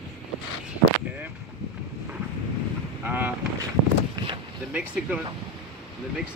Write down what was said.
Okay. The Mexican.